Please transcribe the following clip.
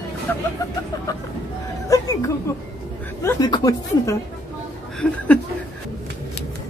何ここ、なんで個室なの？